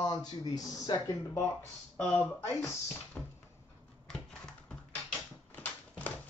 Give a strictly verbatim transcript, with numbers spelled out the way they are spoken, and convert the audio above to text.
On to the second box of ice.